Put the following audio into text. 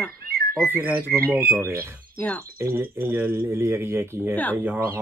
Of je rijdt op een motorweg. In je leren jek, in je